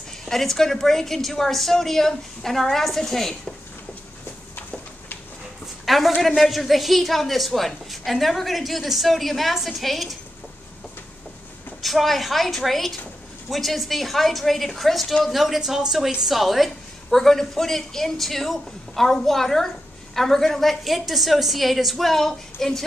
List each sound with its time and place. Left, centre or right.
0.2 s a woman's voice: centre
5.9 s a woman's voice: centre
11.8 s a woman's voice: centre